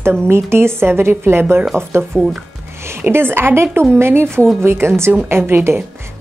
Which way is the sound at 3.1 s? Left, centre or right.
Right.